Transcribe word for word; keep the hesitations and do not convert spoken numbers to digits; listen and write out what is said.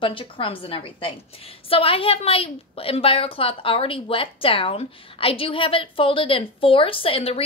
Bunch of crumbs and everything. So I have my EnviroCloth already wet down. I do have it folded in fours, and the reason